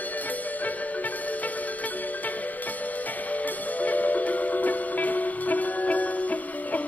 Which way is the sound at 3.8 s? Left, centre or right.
Left.